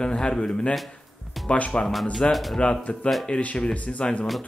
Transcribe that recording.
Her bölümüne baş parmağınızla rahatlıkla erişebilirsiniz. Aynı zamanda